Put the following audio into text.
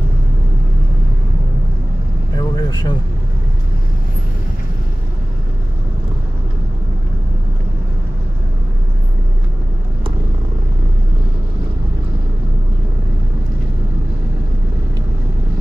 Evo ga još jedan.